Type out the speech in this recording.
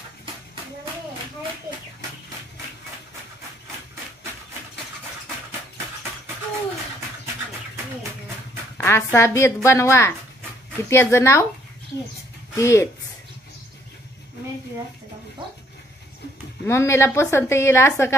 असा बेत बनवा की त्याचं नाव तेच. मिरची जास्त टाकू का? मम्मीला पसंत येईल असं.